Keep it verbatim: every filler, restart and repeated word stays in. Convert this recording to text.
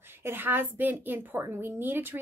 It has been important. We needed to